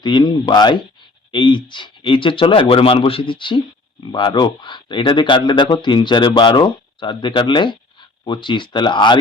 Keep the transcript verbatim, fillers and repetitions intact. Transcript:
তিন by H. এইচের চলো একবারে মান বসিয়ে দিচ্ছি বারো। তো এটা দিয়ে কাটলে দেখো তিন চারে বারো, চার দিয়ে কাটলে পঁচিশ, তাহলে আর।